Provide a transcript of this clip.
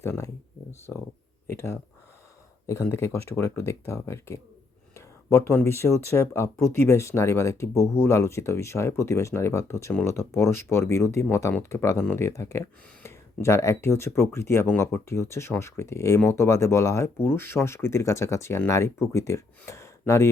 নাই। সো এটা এখান থেকে কষ্ট করে একটু দেখতে হবে আর কি। বর্তমান বিশ্বে হচ্ছে প্রতিবেশ নারীবাদ একটি বহুল আলোচিত বিষয়। প্রতিবেশ নারীবাদ হচ্ছে মূলত পরস্পর বিরোধী মতামতকে প্রাধান্য দিয়ে থাকে, যার একটি হচ্ছে প্রকৃতি এবং অপরটি হচ্ছে সংস্কৃতি। এই মতবাদে বলা হয় পুরুষ সংস্কৃতির কাছাকাছি আর নারী প্রকৃতির। নারী।